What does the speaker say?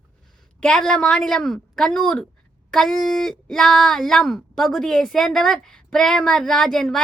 கேரள மாநிலம் கண்ணூர் கல்லாலம் பகுதியை சேர்ந்தவர் பிரேமராஜன்.